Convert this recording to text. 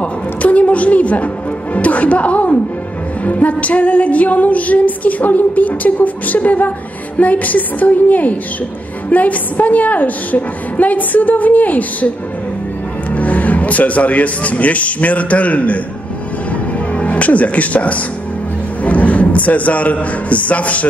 To niemożliwe. To chyba on. Na czele Legionu Rzymskich Olimpijczyków przybywa najprzystojniejszy, najwspanialszy, najcudowniejszy. Cezar jest nieśmiertelny. Przez jakiś czas. Cezar zawsze